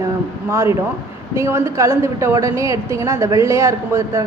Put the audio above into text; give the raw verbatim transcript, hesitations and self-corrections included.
மாறிடும். நீங்கள் வந்து கலந்து விட்ட உடனே எடுத்திங்கன்னா அந்த வெள்ளையாக இருக்கும்போது.